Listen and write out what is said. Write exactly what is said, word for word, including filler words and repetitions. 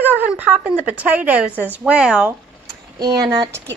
Go ahead and pop in the potatoes as well. And uh, to get,